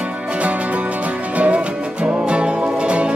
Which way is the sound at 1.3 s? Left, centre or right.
Right.